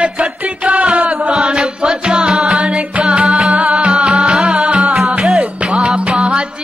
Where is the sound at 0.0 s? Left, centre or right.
Right.